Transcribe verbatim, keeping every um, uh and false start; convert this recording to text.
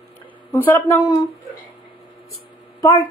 Ang sarap ng park.